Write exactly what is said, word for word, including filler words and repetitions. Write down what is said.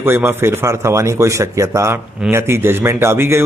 કોઈ એમાં ફેરફાર થવાની કોઈ શક્યતા નથી. જજમેન્ટ આવી ગયું.